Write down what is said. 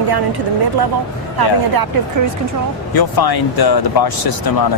Down into the mid-level, having adaptive cruise control? You'll find the Bosch system on a